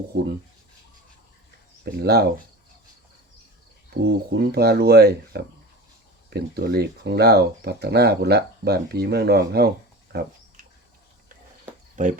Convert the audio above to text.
ขุน เป็นเล่าว ปู่ขุนพารวยครับ เป็นตัวเลขของเล่าวพัฒนาพุ่นละบ้านพี่เมืองน้องเฮาครับ ไป